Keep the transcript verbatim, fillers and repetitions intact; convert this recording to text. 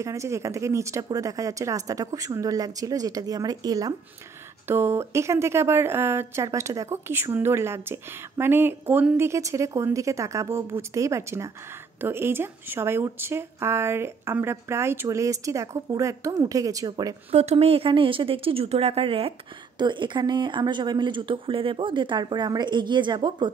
যেখানে আছে সেখান থেকে নিচটা পুরো দেখা যাচ্ছে, রাস্তাটা খুব সুন্দর লাগছিল যেটা দিয়ে আমরা এলাম। তো এখান থেকে আবার চারপাশটা দেখো কি সুন্দর লাগছে, মানে কোন দিকে ছেড়ে কোন দিকে তাকাবো বুঝতেই পারছি না। তো এই যে সবাই উঠছে আর আমরা প্রায় চলে এসেছি, দেখো পুরো একদম উঠে গেছি ওপরে। প্রথমে এখানে এসে দেখছি জুতো রাখার র্যাক, তো এখানে আমরা সবাই মিলে জুতো খুলে দেবো, দিয়ে তারপরে আমরা এগিয়ে যাব।